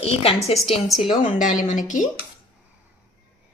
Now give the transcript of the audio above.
ఈ కన్సిస్టెన్సీలో ఉండాలి మనకి.